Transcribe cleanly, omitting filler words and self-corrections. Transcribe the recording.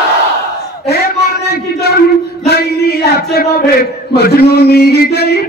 এমন একজন লাইলি আছে বাবে মজনু নিজেই।